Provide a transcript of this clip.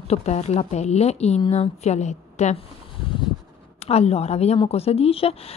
Per la pelle in fialette. Allora, vediamo cosa dice.